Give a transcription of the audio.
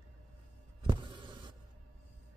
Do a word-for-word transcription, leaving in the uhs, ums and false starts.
(no speech)